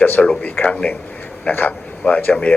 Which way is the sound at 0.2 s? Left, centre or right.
Centre.